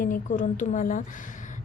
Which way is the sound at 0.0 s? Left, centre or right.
Left.